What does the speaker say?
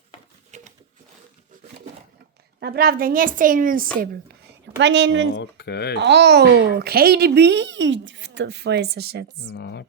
Naprawdę, nie chcę Invincible. Jak panie Invincible. Okej. O, KDB w twojej saszetce. No.